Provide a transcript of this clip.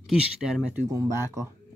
Kis termetű gombák.